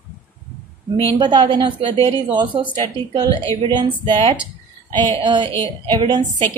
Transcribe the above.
Main बता देना। उसके बाद there is also statistical evidence that evidence.